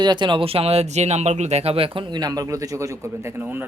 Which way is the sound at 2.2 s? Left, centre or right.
Right.